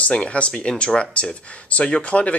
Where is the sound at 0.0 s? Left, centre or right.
Left.